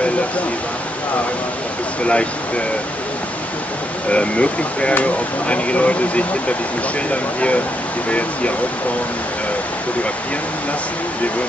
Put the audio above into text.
Lassen Sie fragen, ob es vielleicht möglich wäre, ob einige Leute sich hinter diesen Schildern hier, die wir jetzt hier aufbauen, fotografieren lassen. Wir würden